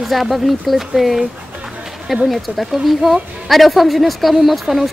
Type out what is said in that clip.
Zábavný klipy nebo něco takového. A doufám, že nesklamu moc fanoušků.